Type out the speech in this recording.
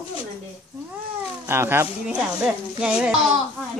อ้าวครับ ดีไม่แห้วเด้อ ใหญ่เลย